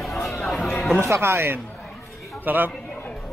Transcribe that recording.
Kumusta kain? Sarap.